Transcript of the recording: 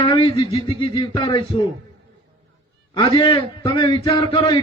આવી જ જિંદગી જીવતા રહીશું. આજે તમે વિચાર કરો.